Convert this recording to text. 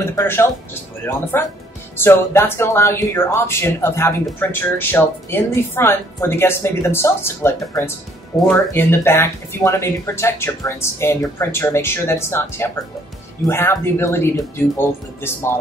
With the printer shelf, just put it on the front. So that's going to allow you your option of having the printer shelf in the front for the guests maybe themselves to collect the prints, or in the back if you want to maybe protect your prints and your printer, make sure that it's not tampered with. You have the ability to do both with this model.